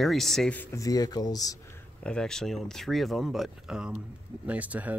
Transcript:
Very safe vehicles. I've actually owned three of them, but nice to have.